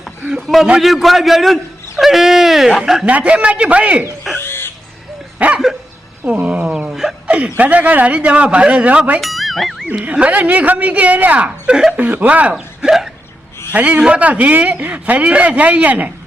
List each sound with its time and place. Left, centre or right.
0.3 s a man's voice: centre
3.1 s speech: right
4.4 s owl: left
5.4 s dog: right
6.2 s speech: right
7.3 s chuckle: right
7.5 s speech: right
9.2 s music: centre
10.0 s speech: right
12.5 s speech: centre
13.7 s speech: right